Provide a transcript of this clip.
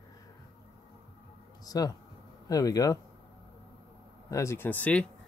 So there we go. As you can see,